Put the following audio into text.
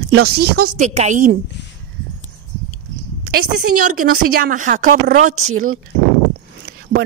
Los hijos de Caín. Este señor que no se llama Jacob Rothschild, bueno,